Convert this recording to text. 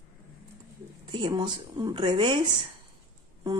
Tejemos un revés, un